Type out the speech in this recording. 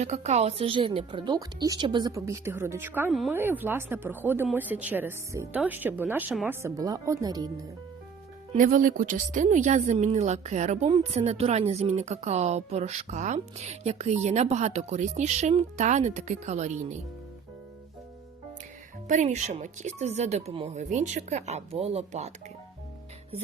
Какао – це жирний продукт, і щоб запобігти грудочкам, ми, власне, проходимося через сито, щоб наша маса була однорідною. Невелику частину я замінила керобом, це натуральний замінник какао-порошка, який є набагато кориснішим та не такий калорійний. Перемішуємо тісто за допомогою вінчика або лопатки.